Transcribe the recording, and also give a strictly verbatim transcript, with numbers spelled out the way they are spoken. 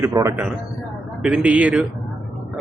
ഒരു പ്രോഡക്റ്റാണ്. ഇതിന്റെ ഈ ഒരു.